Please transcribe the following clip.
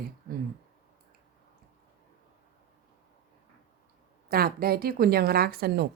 ตราบใดที่คุณยังรักสนุก